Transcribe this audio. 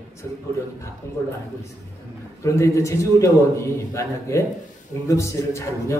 서귀포의료원이 바쁜 걸로 알고 있습니다. 그런데 이제 제주의료원이 만약에 응급실을 잘 운영